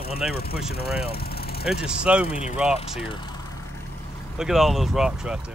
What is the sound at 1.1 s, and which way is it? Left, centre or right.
Vehicle, left.